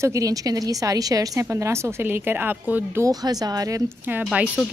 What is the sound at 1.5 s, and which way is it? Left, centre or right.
Speech, right.